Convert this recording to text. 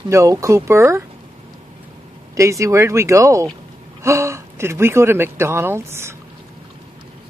No, Cooper. Daisy, where'd we go? Did we go to McDonald's?